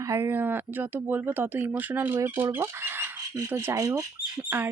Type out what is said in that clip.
আর যত বলবো তত ইমোশনাল হয়ে পড়বো। তো যাই হোক, আর।